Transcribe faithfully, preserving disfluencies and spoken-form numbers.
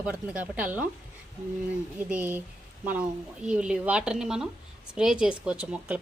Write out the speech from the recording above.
పడుతుంది కాబట్టి అల్లం, ఇది మనం ఈ వాటర్ని మనం స్ప్రే చేసుకోవచ్చు మొక్కలు.